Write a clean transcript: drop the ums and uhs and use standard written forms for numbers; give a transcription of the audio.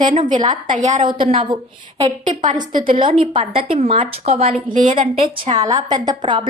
నువ్వు ఇలా తయారవుతున్నావు. ఎట్టి పరిస్థితుల్లో నీ పద్ధతి మార్చుకోవాలి, లేదంటే చాలా పెద్ద ప్రాబ్లం.